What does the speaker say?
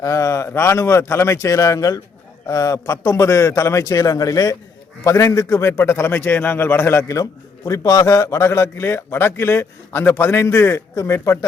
இராணுவ தலைமைச் செயலகங்கள் 19 தலைமைச் செயலகங்களிலே 15க்கும் மேற்பட்ட தலைமைச் செயலகங்கள் வடகிழக்கிலும், குறிப்பாக வடக்கிலே அந்த 15க்கு மேற்பட்ட.